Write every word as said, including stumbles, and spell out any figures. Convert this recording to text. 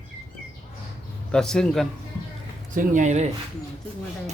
ตัดซึ่งกัน ซึ่งใหญ่เลย อืมซึ่งมาได้